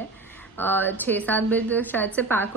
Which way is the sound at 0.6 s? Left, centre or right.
Centre.